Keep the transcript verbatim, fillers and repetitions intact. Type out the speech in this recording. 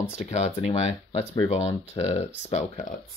Monster cards anyway. Let's move on to spell cards.